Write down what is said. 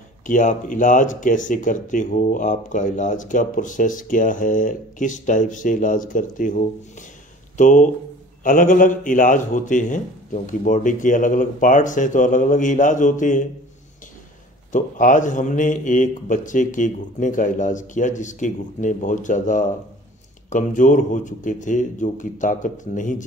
कि आप इलाज कैसे करते हो, आपका इलाज का प्रोसेस क्या है, किस टाइप से इलाज करते हो। तो अलग अलग इलाज होते हैं, क्योंकि बॉडी के अलग अलग पार्ट्स हैं तो अलग अलग इलाज होते हैं। तो आज हमने एक बच्चे के घुटने का इलाज किया जिसके घुटने बहुत ज़्यादा कमज़ोर हो चुके थे, जो कि ताकत नहीं।